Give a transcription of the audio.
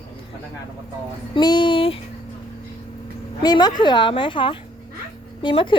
พนักงานอบต มีมะเขือไหมคะ มีมะเขือ